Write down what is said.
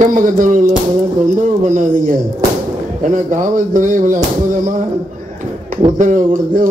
அக்கம் பக்கத்தில் உள்ளவங்கெல்லாம் தொந்தரவு பண்ணாதீங்க. ஏன்னா காவல்துறை இவ்வளோ அற்புதமாக உத்தரவு கொடுத்து.